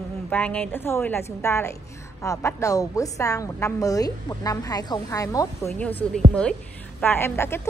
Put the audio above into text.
Vài ngày nữa thôi là chúng ta lại bắt đầu bước sang một năm mới, một năm 2021 với nhiều dự định mới. Và em đã kết thúc.